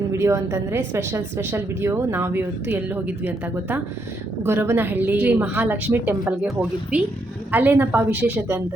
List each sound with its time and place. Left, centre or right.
0.1 s a woman's voice: right